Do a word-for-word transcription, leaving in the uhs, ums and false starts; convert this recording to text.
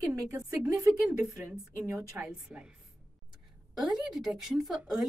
Can make a significant difference in your child's life. Early detection for early